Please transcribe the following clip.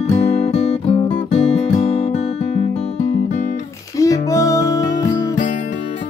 Keep on.